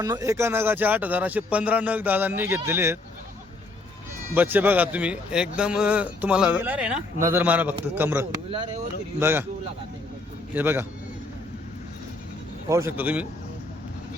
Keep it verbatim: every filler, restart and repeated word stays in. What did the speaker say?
एका नगाचे आठ हजार असे पंधरा नग दादांनी घेतलेले आहेत. बच्चे बघा तुम्ही एकदम अं, तुम्हाला नजर मारा फक्त कमर बघा, हे बघा, पाहू शकता तुम्ही.